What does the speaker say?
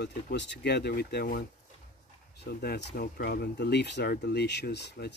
It was together with that one, so that's no problem. The leaves are delicious. Let's